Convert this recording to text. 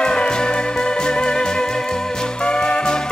(no speech)